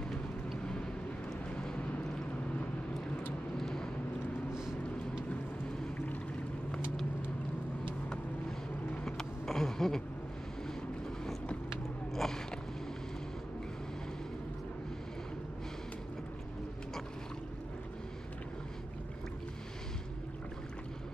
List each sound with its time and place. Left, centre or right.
1.6 s boat: left
3.5 s vehicle: centre
4.5 s vehicle: centre
9.0 s a sound: centre
12.1 s biting: centre